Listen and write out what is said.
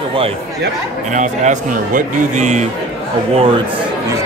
Your wife. Yep. And I was asking her, what do the awards, these